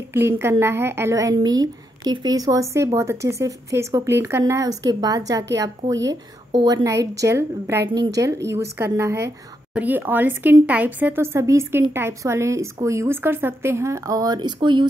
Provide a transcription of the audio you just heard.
Clean करना है। Yellow and मी की फेस वॉश से बहुत अच्छे से फेस को क्लीन करना है। उसके बाद जाके आपको ये overnight gel, brightening gel use करना है। और ये all skin types है, तो सभी स्किन टाइप्स वाले इसको यूज़ कर सकते हैं। और इसको यूज़